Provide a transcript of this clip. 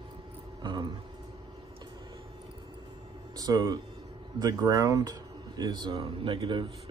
So the ground is negative.